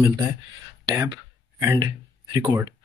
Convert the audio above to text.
मिलता है, tap and record.